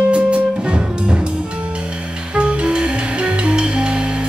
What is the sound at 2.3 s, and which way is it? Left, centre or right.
Music, right.